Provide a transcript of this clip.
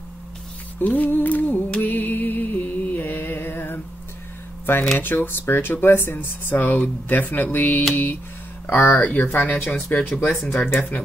Ooh, yeah. Financial, spiritual blessings. So definitely your financial and spiritual blessings are definitely.